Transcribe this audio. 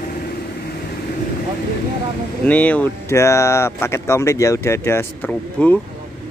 Ini udah paket komplit ya, udah ada strobo.